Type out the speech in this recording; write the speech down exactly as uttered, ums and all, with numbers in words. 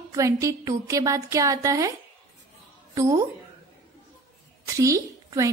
Twenty two के बाद क्या आता है? Two three.